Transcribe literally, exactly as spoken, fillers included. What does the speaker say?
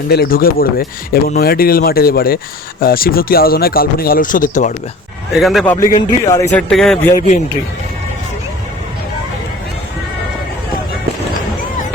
প্যান্ডেলে ঢুকে পড়বে এবং নৈহাটি রেল মাঠের এবারে শিবশক্তি আরাধনায় কাল্পনিক আলোক শো দেখতে পারবে। এখান থেকে পাবলিক এন্ট্রি আর এই সাইড থেকে ভিআইপি এন্ট্রি।